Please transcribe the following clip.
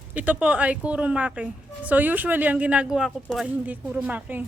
Ito po ay kuromake. So usually ang ginagawa ko po ay hindi kuromake.